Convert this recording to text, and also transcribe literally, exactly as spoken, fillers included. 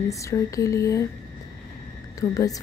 Minister के लिए। तो बस।